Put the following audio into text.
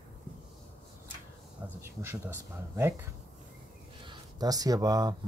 Also ich wische das mal weg. Das hier war